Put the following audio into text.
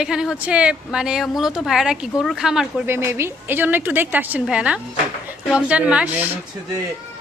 এখানে হচ্ছে মানে মূলত ভাইয়ারা কি গরুর খামার করবে মেবি, এই জন্য একটু দেখতে আসছেন ভাইয়া না? রমজান মাস। মেন হচ্ছে যে।